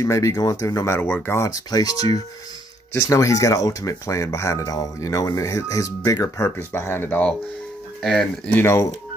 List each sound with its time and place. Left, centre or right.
0.0 s speech: left
1.5 s speech: left
6.7 s speech: left
8.0 s speech: centre
8.5 s speech: left